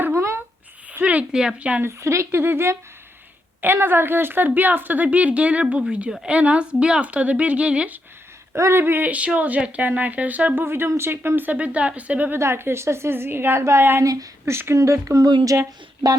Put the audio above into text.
Bunu sürekli yap. Yani sürekli dediğim en az arkadaşlar bir haftada bir gelir bu video. En az bir haftada bir gelir. Öyle bir şey olacak yani arkadaşlar. Bu videomu çekmemin sebebi de arkadaşlar, siz galiba yani 3 gün 4 gün boyunca ben